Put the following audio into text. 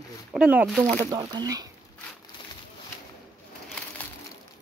ওটা নর্দমাটার দরকার নেই।